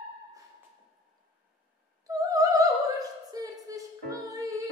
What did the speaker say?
Durch Zärtlichkeit.